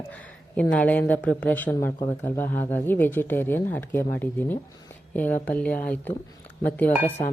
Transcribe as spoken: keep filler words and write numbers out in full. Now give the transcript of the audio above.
ಇನ್ನು ನಾಳೆಯಿಂದ ಪ್ರಿಪ್ರೇಷನ್ ಮಾಡ್ಕೋಬೇಕಲ್ವ, ಹಾಗಾಗಿ ವೆಜಿಟೇರಿಯನ್ ಅಡುಗೆ ಮಾಡಿದ್ದೀನಿ. ಈಗ ಪಲ್ಯ ಆಯಿತು. ಮತ್ತು ಇವಾಗ ಸಾಂಬಾರು.